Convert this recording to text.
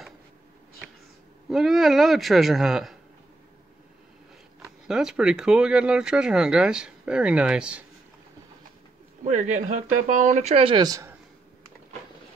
Look at that, another treasure hunt. That's pretty cool. We got another treasure hunt, guys. Very nice. We're getting hooked up on the treasures.